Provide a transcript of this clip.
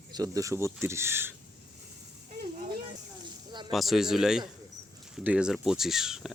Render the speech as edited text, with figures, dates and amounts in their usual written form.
1432, 5ই July 2025।